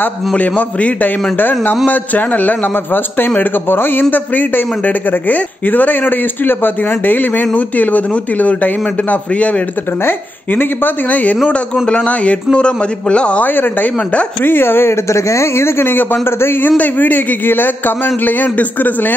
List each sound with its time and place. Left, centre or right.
0.4 s a man's voice: left
1.4 s speech: left
4.0 s speech: left
7.5 s a man's voice: left
10.0 s speech: left
11.4 s a man's voice: left
13.4 s speech: left
14.4 s a man's voice: left
16.6 s speech: left